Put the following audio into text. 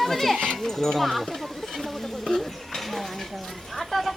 இதோட.